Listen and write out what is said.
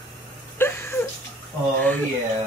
Oh yeah.